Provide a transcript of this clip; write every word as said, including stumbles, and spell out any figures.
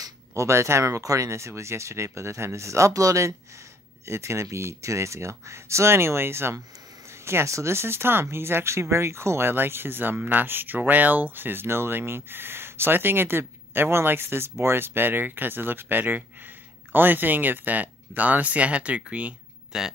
Well, by the time I'm recording this, it was yesterday. By the time this is uploaded, it's gonna be two days ago. So anyways, um, yeah, so this is Tom. He's actually very cool. I like his, um, nostril, his nose, I mean. So I think I did, everyone likes this Boris better, 'cause it looks better. Only thing is that, honestly, I have to agree that